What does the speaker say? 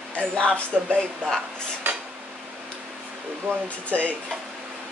A lobster bait box. We're going to take